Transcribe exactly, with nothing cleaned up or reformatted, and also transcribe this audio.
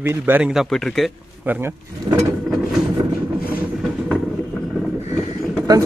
Wheel bearing தான் போயிட்டுருக்கு பாருங்க. ஃப்ரெண்ட்ஸ்.